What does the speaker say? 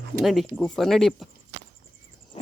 ನಡಿ ಗುಫ, ನಡಿಯಪ್ಪ.